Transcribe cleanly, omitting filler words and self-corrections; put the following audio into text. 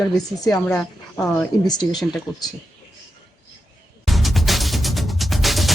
বেসিসে আমরা ইনভেস্টিগেশনটা করছি।